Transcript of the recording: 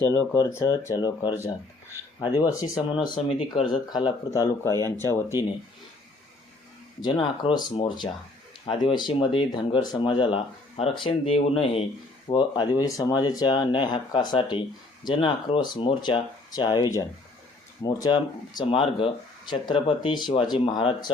चलो कर्जत, चलो कर्जत. आदिवासी समन्वय समिती कर्जत खालापूर तालुका यांच्या वतीने जन आक्रोश मोर्चा. आदिवासीमध्ये धनगर समाजाला आरक्षण देऊ नये व आदिवासी समाजाच्या न्याय हक्कासाठी जन आक्रोश मोर्चाचे आयोजन. मोर्चाचा मार्ग छत्रपती शिवाजी महाराज.